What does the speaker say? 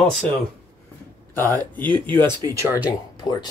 Also, USB charging ports.